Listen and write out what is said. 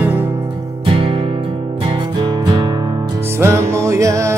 Sva moja.